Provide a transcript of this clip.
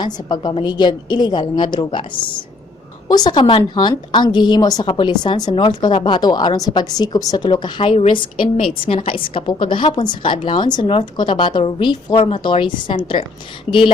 Sa pagpamaligyag illegal nga drogas. Usa ka manhunt ang gihimo sa kapulisan sa North Cotabato aron sa pagsikop sa tulo ka high-risk inmates nga nakaiskapo kagahapon sa kaadlawon sa North Cotabato Reformatory Center. Gila.